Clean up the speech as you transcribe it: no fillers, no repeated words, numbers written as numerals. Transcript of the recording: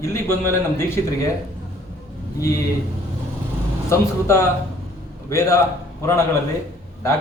ಇಲ್ಲಿಗೆ ಬಂದಮೇಲೆ ನಮ್ಮ ದೀಕ್ಷಿತರಿಗೆ ಈ ಸಂಸ್ಕೃತ ವೇದ ಪುರಾಣಗಳಲ್ಲಿ.